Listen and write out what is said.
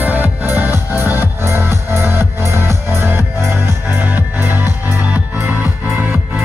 (no speech)